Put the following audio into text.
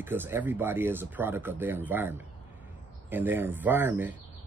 Because everybody is a product of their environment, and their environment